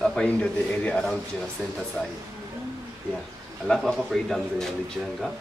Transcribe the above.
Hapa hii ndio the area around Jera Center sahi. Yeah. Alafu hapa kwa hii dam zenye alijenga.